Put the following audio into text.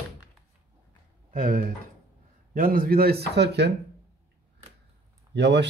Evet. Yalnız vidayı sıkarken yavaş.